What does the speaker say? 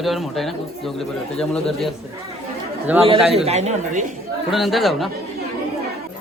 परिवार मोठा आहे ना खूप, जोगले परिवार, त्याच्यामुळे गर्दी असते. त्याच्यामुळे आपण काय नाही काय नाही होणार रे. पुढे नंतर जाऊ ना.